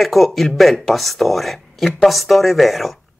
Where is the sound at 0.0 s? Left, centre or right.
Centre.